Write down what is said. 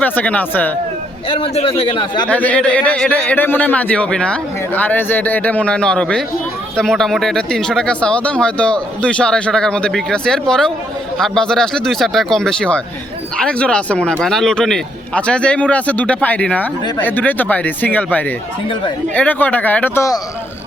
বেচা কেনা আছে? এর মধ্যে বেচা কেনা আছে। এই যে এটাই মনে হয় মাদি হবে না? আর এই যে এটা মনে হয় নর হবে। তো মোটামুটি এটা 300 টাকা চাওয়া দাম, হয়তো 200-250 টাকার মধ্যে বিক্রি আছে। এরপরেও হাট বাজারে আসলে 2-4 টাকা কম বেশি হয়। আরেক জোড়া আছে মনে হয় ভাই, না লোটনি? আচ্ছা, এই যে এই মুড়ে আছে দুটো পায়রি না? এই দুটোই তো পায়রি, সিঙ্গেল পায়রি। সিঙ্গেল পাই। এটা কয় টাকা? এটা তো